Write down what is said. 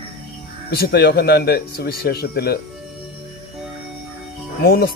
വിശുദ്ധ യോഹന്നാന്റെ സുവിശേഷത്തില് 3